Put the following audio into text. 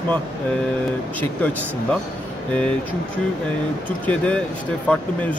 Şekli açısından. Çünkü Türkiye'de işte farklı mevzu.